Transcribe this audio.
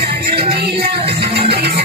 रंगीला।